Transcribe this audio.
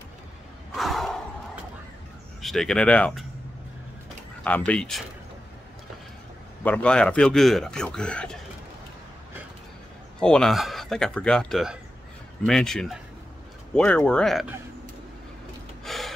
Sticking it out. I'm beat. But I'm glad. I feel good. I feel good. Oh, and I think I forgot to mention where we're at.